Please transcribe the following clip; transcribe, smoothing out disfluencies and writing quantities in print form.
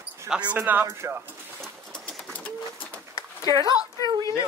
That's enough. Get up, Bill, you.